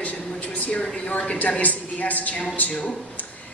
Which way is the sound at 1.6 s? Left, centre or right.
Left.